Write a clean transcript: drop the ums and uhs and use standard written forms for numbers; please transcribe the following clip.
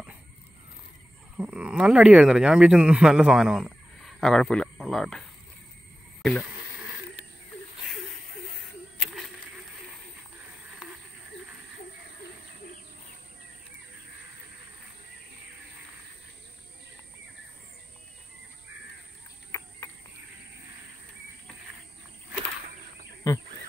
നല്ല അടിയായിരുന്നല്ലോ, ഞാൻ വിചാരിച്ചു നല്ല സാധനമാണ്. ആ കുഴപ്പമില്ല, കൊള്ളാട്ടെ. ഇല്ല.